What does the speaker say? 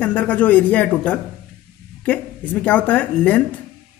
अंदर का जो एरिया है टोटल, ओके, इसमें क्या होता है, लेंथ।